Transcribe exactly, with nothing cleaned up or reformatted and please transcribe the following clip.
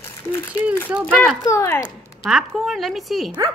You choose. Oh, Bella. Popcorn. Popcorn? Let me see.